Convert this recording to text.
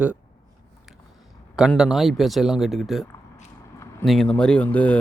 கண்ட நாய் பேச்சையெல்லாம் கேட்டுக்கிட்டு நீங்கள் இந்த மாதிரி வந்து.